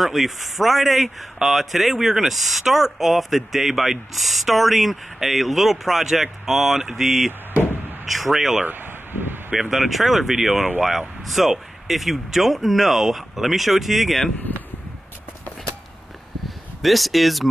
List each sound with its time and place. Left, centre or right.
0.0 s speech: centre
8.6 s a sound: right
9.7 s speech: centre
16.4 s speech: centre